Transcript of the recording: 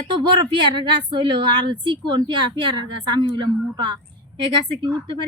এত বড় পেয়ারার গাছ হইলো আর চিকন পেয়ারার গাছ, আমি হইলাম মোটা, এই গাছে কি উঠতে পারি?